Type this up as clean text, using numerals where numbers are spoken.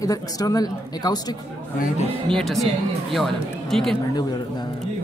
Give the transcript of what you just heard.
इधर external acoustic meatus है ये वाला, ठीक है।